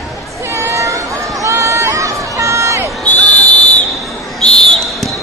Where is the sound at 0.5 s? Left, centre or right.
Right.